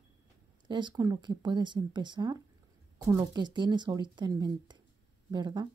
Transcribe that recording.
Es con lo que puedes empezar, con lo que tienes ahorita en mente, ¿verdad?